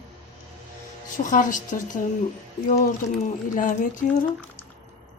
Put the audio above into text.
Su karıştırdığım yoğurdumu ilave ediyorum.